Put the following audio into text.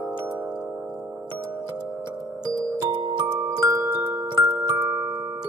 (no speech)